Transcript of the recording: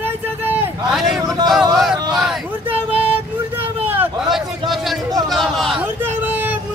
करायचं काय? खाली मुंडकं वर पाय. मुर्दाबाद, मुर्दाबाद. भगतसिंग कोश्यारी मुर्दाबाद. मुर्दाबाद.